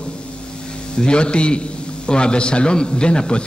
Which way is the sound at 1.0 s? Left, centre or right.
Left.